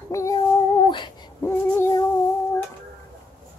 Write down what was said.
Meow. Meow.